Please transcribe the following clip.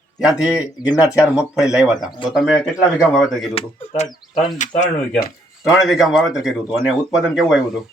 ત્યાંથી ગિરનાર 4 મગફળી લાવ્યા હતા. તો તમે કેટલા વીઘામાં વાવેતર કર્યું હતું? 3 વીઘા. 3 વીઘામાં વાવેતર કર્યું હતું અને ઉત્પાદન કેવું આવ્યું હતું?